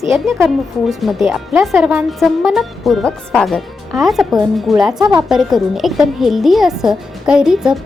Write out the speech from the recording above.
यज्ञकर्म फूड्समध्ये आपल्या सर्वांचं मनपूर्वक स्वागत. आज आपण गुळाचा वापर करून एकदम हेल्दी असं कैरीचं.